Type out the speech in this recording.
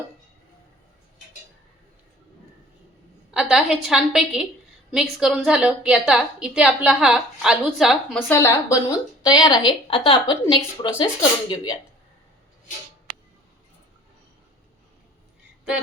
आता हे छानपैकी मिक्स करून झालं की आता इथे आपला हा आलूचा मसाला बनवून तयार आहे. आता आपण नेक्स्ट प्रोसेस करून घेऊयात. तर